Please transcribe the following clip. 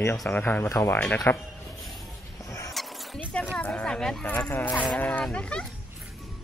นี่เอาสังฆทานมาถวายนะครับ นี่จะพาไปสังฆทานสังฆทานนะคะ